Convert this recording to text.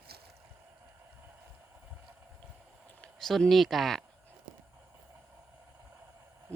ส่วนนี้กะ